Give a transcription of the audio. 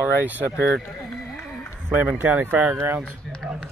Race up here at Fleming County Fairgrounds.